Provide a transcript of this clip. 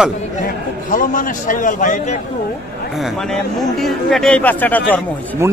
হ্যাঁ, খুব ভালো মানের সাইওয়াল ভাই। এটা একটু মানে মুন্ডির পেটে এই বাচ্চাটা জন্ম হয়েছে।